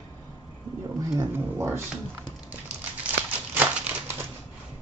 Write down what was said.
Johan Larsson.